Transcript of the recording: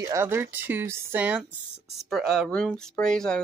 The other two scents, room sprays I